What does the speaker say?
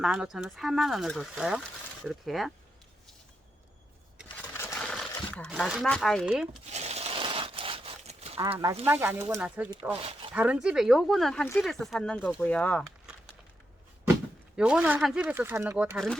15,000원, 4만원을 줬어요. 이렇게. 자, 마지막 아이. 아, 마지막이 아니구나. 저기 또 다른 집에, 요거는 한 집에서 샀는 거고요. 요거는 한 집에서 샀는 거고 다른